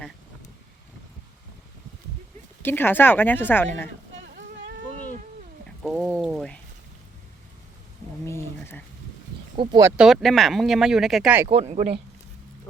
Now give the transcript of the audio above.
กินข้าวเช้ากันยังเช้าๆนี่นะ บ่มี โอ้ย บ่มีว่าซั่น กูปวดตดได้หมา มึงอย่ามาอยู่ในใกล้ๆก้นกูนี่